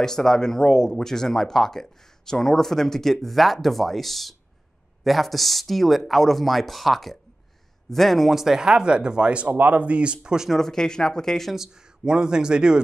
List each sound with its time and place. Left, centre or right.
0.0 s speech: centre; by 9.5 s right
9.5 s speech: right; by 10.5 s centre
10.5 s speech: centre
11.5 s speech: centre